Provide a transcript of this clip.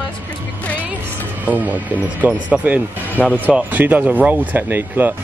Nice Krispy Kremes. Oh my goodness, go on, stuff it in. Now the top. She does a roll technique, look.